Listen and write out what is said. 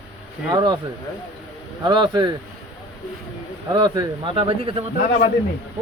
আরো আছে, আরো আছে, আরো আছে। মাথা বাজি গেছে, মাথা। না না, বাদিনি।